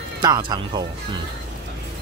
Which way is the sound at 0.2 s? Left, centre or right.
Centre.